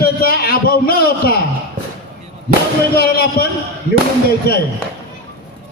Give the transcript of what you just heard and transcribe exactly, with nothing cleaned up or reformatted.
चा अभाव न होता या उमेदवाराला आपण निवडून द्यायचं आहे.